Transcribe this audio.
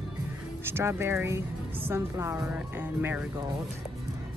Strawberry, sunflower, and marigold.